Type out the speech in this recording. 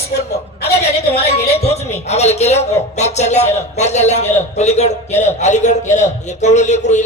कोण मग? अगं, ज्याने तुम्हाला केले तोच मी. आम्हाला केलं? हो. मागच्याला, केलं. मधल्याला, केलं. पलीकड, केलं. अलीकड, केलं. हे कवळं लेकरू.